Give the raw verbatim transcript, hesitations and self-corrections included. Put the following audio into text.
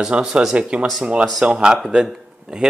Nós vamos fazer aqui uma simulação rápida.